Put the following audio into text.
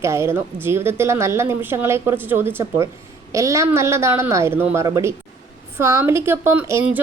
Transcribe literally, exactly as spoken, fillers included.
ആയിരുന്നു. ജീവിതത്തിലെ നല്ല നിമിഷങ്ങളെക്കുറിച്ച് ചോദിച്ചപ്പോൾ എല്ലാം നല്ലതാണെന്നായിരുന്നു മറുപടി. ഫാമിലിക്കൊപ്പം എൻജോയ്.